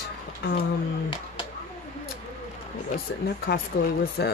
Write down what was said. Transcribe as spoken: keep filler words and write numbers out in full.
Um, what was it? Not Costco. It was uh,